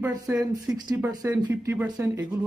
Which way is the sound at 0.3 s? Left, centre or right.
Centre.